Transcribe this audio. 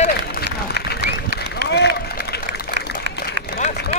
Más.